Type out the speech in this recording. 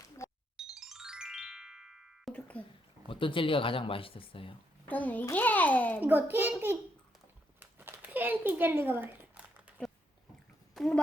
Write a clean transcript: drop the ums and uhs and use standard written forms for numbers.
어떡해. 어떤 젤리가 가장 맛있었어요? 저는 이게 이거 TNT 젤리가 맛있어. 이거.